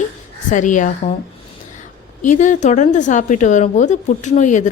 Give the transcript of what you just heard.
சரியாகும். இது தொடர்ந்து சாப்பிட்டு வரும்போது புற்றுநோய்.